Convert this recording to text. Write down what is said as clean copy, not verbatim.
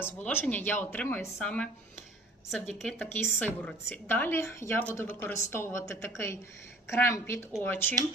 Зволоження я отримую саме завдяки такій сиворотці. Далі я буду використовувати такий крем під очі.